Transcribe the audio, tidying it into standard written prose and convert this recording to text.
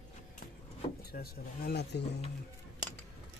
Isasara na natin yung